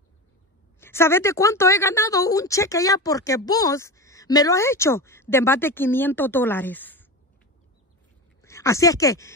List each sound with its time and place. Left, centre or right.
0.7 s a woman's voice: centre
8.4 s speech: centre